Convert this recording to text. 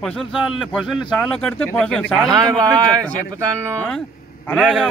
పశువులు చాలా కడితే పశువులు చాలా చెప్తాను. అలాగా.